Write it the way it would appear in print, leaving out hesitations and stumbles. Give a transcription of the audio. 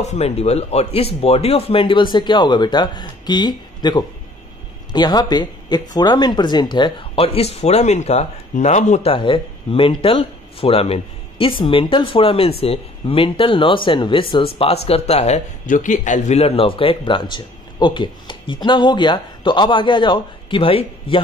Of mandible, और इस body of mandible से क्या होगा बेटा कि देखो यहां पे एक फोरामेन प्रेजेंट है और इस फोरामेन का नाम होता है मेंटल फोरामेन। इस मेंटल फोरामेन से mental nerves and vessels pass करता है जो कि एल्वियोलर नर्व का एक ब्रांच है। ओके, इतना हो गया। तो अब आगे आ जाओ कि भाई।